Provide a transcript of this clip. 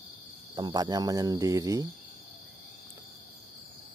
Tempatnya menyendiri.